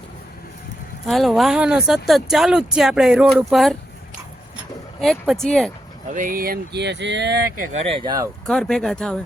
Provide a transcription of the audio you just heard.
હાલો, વાહનો સતત ચાલુ જ છે આપણે રોડ ઉપર, એક પછી એક. હવે એ એમ કહે છે કે ઘરે જાઓ. ઘર ભેગા થાવે.